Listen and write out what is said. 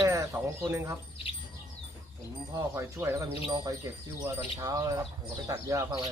ค่สองคนเองครับ ผมพ่อคอยช่วยแล้วก็มีลูกน้องคอยเก็บขี้วัวตอนเช้านะครับผมก็ไปตัดหญ้าบ้างอะไร